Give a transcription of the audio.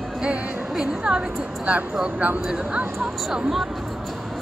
Beni davet ettiler programlarına. Talk show, muhabbet ettik.